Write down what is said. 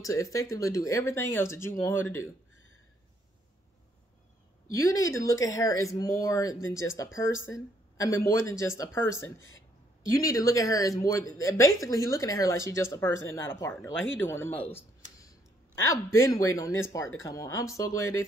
To effectively do everything else that you want her to do. You need to look at her as more than just a person. I mean, more than just a person. You need to look at her as more, basically, he looking at her like she's just a person and not a partner. Like, he doing the most. I've been waiting on this part to come on. I'm so glad they